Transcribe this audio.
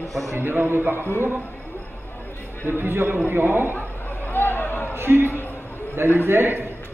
Je crois qu'il y a une erreur de parcours de plusieurs concurrents. Chute d'Anisette.